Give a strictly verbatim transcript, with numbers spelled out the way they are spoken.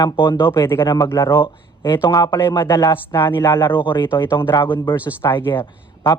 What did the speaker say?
Ng pondo, pwede ka na maglaro. Ito nga pala yung madalas na nilalaro ko rito, itong Dragon versus Tiger.